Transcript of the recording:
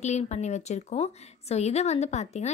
Clean பண்ணி வச்சுருக்கோம். So இதை வந்து பார்த்திங்கன்னா